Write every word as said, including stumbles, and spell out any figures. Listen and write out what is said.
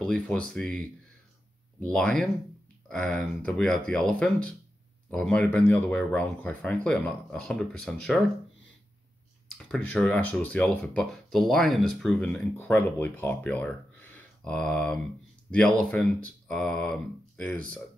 Believe, was the lion, and then we had the elephant. Or it might have been the other way around, quite frankly. I'm not a hundred percent sure. I'm pretty sure it actually was the elephant, but the lion has proven incredibly popular. Um, the elephant, um, is